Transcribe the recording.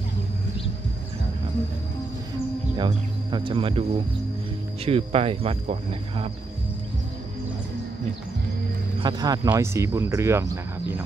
ครับ เดี๋ยวเราจะมาดู ชื่อป้ายวัดก่อนนะครับ นี่ พระธาตุน้อยศรีบุญเรืองนะครับพี่น้อง